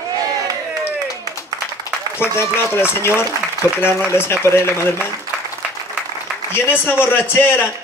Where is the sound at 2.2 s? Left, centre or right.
Left.